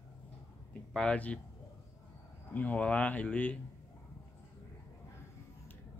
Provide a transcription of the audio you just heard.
Tem que parar de enrolar e ler.